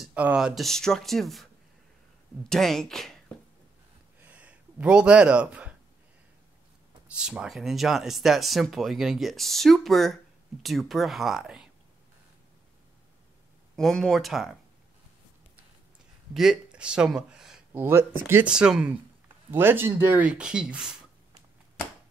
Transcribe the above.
Destructive dank. Roll that up. Smock it in John. It's that simple. You're going to get super duper high. One more time. Get some legendary keef.